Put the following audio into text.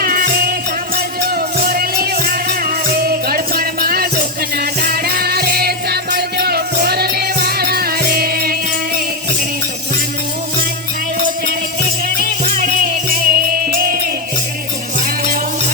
રે, સાંભળજો મોરલી વાળા રે. ગળપણમાં દુઃખના દાડા રે, સાંભળજો મોરલી વાળા રે. ઠેકડે મૂકવાનું મન થયું ત્યારે ઠેકડે મળે નહીં. ઠેકડે.